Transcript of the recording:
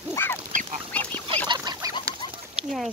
You're